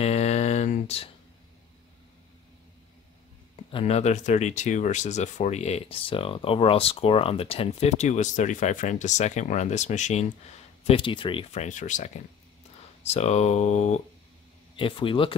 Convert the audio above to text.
And another 32 versus a 48. So the overall score on the 1050 was 35 frames a second, where on this machine, 53 frames per second. So if we look at